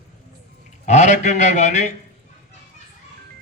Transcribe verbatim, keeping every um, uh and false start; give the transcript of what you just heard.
ఆ రకంగా కానీ.